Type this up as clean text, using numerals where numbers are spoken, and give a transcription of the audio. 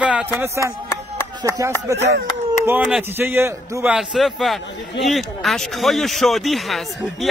و تونستن شکست بدن با نتیجه 2-0 و این اشک‌های شادی هست. این.